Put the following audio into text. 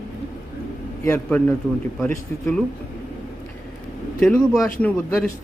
ఏర్పడినటువంటి పరిస్థితులు, తెలుగు భాషను.